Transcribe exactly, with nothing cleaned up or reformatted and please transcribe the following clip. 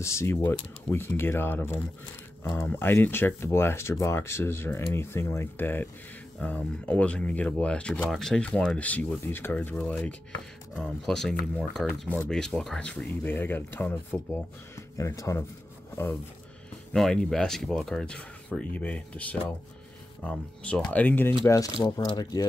See what we can get out of them. Um, I didn't check the blaster boxes or anything like that. Um, I wasn't gonna get a blaster box. I just wanted to see what these cards were like. Um, plus, I need more cards, more baseball cards for eBay. I got a ton of football and a ton of, of no, I need basketball cards for eBay to sell. Um, so I didn't get any basketball product yet.